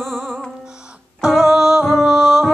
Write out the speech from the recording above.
Oh.